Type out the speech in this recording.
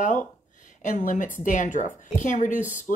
Out and limits dandruff. It can reduce split.